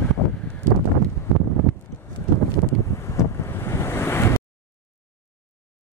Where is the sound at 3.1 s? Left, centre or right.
Left.